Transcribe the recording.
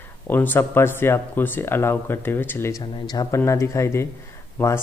उन सब पर से आपको उसे अलाउ करते हुए चले जाना है। जहाँ पर ना दिखाई दे वहाँ।